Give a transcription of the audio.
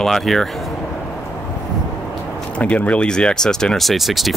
Lot here. Again, real easy access to Interstate 64.